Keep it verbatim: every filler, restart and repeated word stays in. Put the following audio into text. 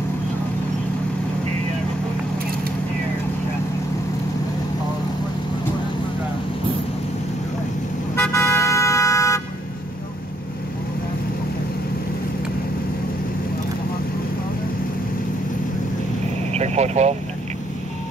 Check four twelve.